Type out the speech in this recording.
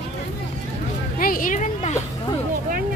Nej, är det vänta.